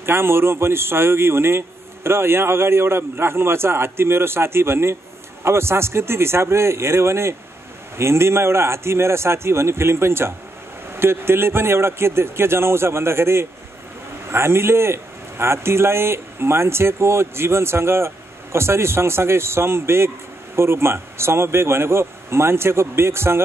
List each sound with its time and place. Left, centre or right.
0.0 s a man's voice: right